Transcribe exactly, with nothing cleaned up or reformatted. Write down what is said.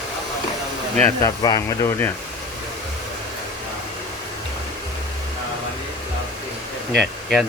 เนี่ยจับวางมาดูเนี่ย เนี่ยแกน